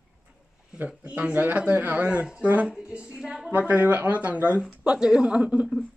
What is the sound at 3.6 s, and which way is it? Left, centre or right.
A man's voice, right.